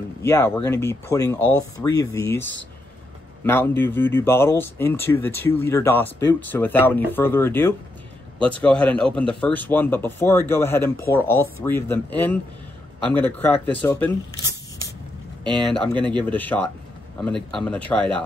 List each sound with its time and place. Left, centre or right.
0.2 s speech: centre
3.4 s a man's voice: centre
16.0 s speech: centre
16.3 s a man's voice: centre